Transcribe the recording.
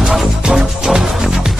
(no speech)